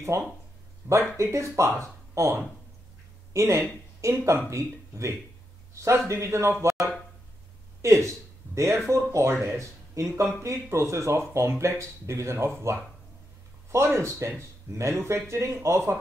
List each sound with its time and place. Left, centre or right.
0.1 s speech: right
7.8 s speech: right